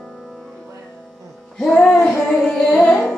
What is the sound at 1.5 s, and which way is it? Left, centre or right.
Music, centre.